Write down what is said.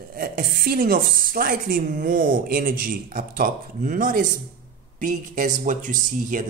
A feeling of slightly more energy up top, not as big as what you see here.